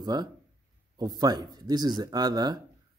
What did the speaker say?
Of 5. This is the other.